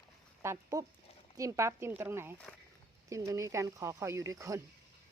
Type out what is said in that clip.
ตัดปุ๊บ จิ้มปั๊บจิ้มตรงไหน จิ้มตรงนี้กันขออยู่ด้วยคน